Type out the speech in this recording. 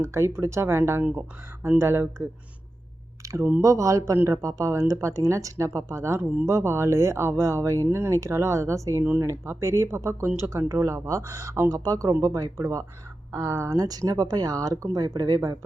கை பிடிச்சா வேண்டாங்கும் அந்த அளவுக்கு. ரொம்ப வால் பண்ணுற பாப்பா வந்து பார்த்திங்கன்னா சின்ன பாப்பா தான். ரொம்ப வால். அவள் என்ன நினைக்கிறாளோ அதை தான் செய்யணும்னு நினைப்பா. பெரிய பாப்பா கொஞ்சம் கண்ட்ரோல் ஆவாள். அவங்க அப்பாவுக்கு ரொம்ப பயப்படுவாள். ஆனால் சின்ன பாப்பா யாருக்கும் பயப்படவே பயப்பட.